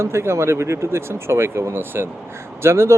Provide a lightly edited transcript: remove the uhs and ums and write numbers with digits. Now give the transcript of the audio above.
থেকে আমার এই ভিডিওটি দেখছেন সবাই কেমন আছেন জানেন।